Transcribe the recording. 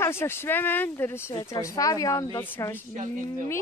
Gaan we straks zwemmen. Dit is trouwens Fabian, dat is trouwens.